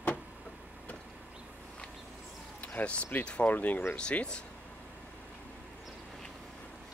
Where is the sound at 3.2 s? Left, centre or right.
Centre.